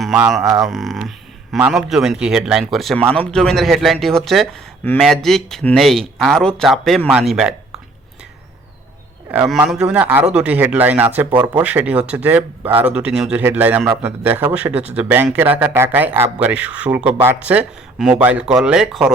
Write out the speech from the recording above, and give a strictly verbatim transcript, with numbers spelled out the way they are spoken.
মানব জমিন কি হেডলাইন করেছে? মানব জমিনের হেডলাইনটি হচ্ছে ম্যাজিক নেই, আরও চাপে মানি ব্যাগ। মানব জমিনে আরও দুটি হেডলাইন আছে পরপর, সেটি হচ্ছে যে আরও দুটি নিউজের হেডলাইন আমরা আপনাদের দেখাবো। সেটি হচ্ছে যে ব্যাংকে রাখা টাকায় আবগারি শুল্ক বাড়ছে, মোবাইল করলে খরচ।